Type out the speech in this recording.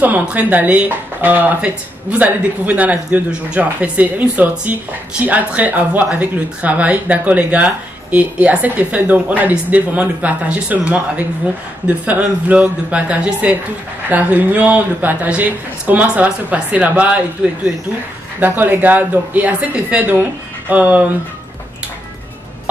Sommes en train d'aller, en fait, vous allez découvrir dans la vidéo d'aujourd'hui, en fait, c'est une sortie qui a trait à voir avec le travail, d'accord les gars? Et à cet effet, donc, on a décidé vraiment de partager ce moment avec vous, de faire un vlog, de partager toute la réunion, de partager comment ça va se passer là-bas et tout, et tout, et tout. D'accord les gars? Donc, et à cet effet, donc,